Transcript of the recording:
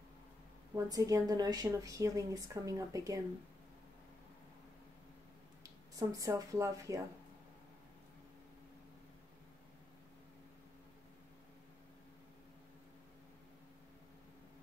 Once again, the notion of healing is coming up again. Some self-love here.